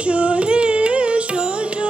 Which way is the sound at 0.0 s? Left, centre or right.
Right.